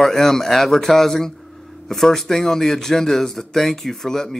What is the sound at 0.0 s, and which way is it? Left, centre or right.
Speech, centre.